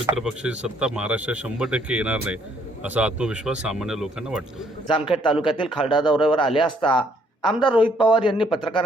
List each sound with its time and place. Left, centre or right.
0.0 s speech: centre
4.9 s a man's voice: centre